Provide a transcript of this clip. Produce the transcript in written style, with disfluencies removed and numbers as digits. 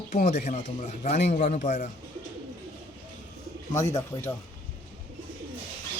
পুঙ্গ দেখে নাও তোমরা, রানিং উড়ানো পায়রা। মাদি দেখো এটা।